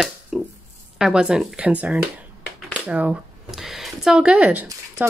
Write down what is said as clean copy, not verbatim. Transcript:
I wasn't concerned. So it's all good. It's all